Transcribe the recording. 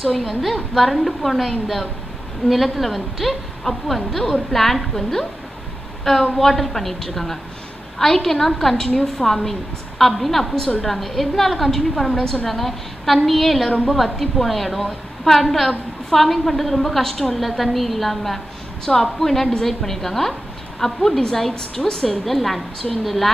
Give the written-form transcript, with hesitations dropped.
So இங்கே வந்து வறண்டு போன இந்த நிலத்தில் வந்துட்டு அப்பு வந்து ஒரு பிளான்ட்க்கு வந்து வாட்டர் பண்ணிகிட்ருக்காங்க. I cannot continue farming அப்படின்னு அப்பு சொல்கிறாங்க. எதனால கண்டினியூ பண்ண முடியாதுன்னு சொல்கிறாங்க? தண்ணியே இல்லை, ரொம்ப வற்றி போன இடம், ஃபார்மிங் பண்ணுறது ரொம்ப கஷ்டம் இல்லை தண்ணி இல்லாமல். ஸோ அப்பு என்ன டிசைட் பண்ணியிருக்காங்க? Appu decides to sell the land. So இந்த